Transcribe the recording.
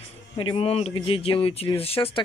Ремонт, где делают телевизор. Сейчас так.